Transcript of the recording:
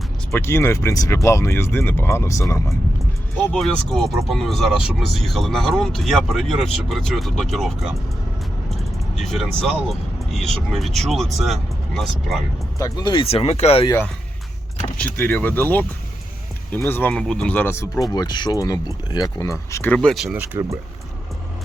Спокійно і, в принципі, плавно їзди, непогано, все нормально. Обов'язково пропоную зараз, щоб ми з'їхали на ґрунт. Я перевірив, чи працює тут блокировка диференціалу, і щоб ми відчули це на справі. Так, ну дивіться, вмикаю я 4 WD lock, і ми з вами будемо зараз випробувати, що воно буде, як воно шкребе чи не шкребе.